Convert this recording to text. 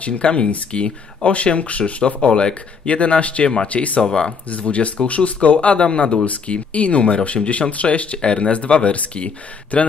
Kamiński, 8 Krzysztof Olek, 11 Maciej Sowa, z 26 Adam Nadulski i numer 86 Ernest Wawerski.